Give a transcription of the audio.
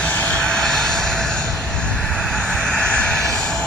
(no speech)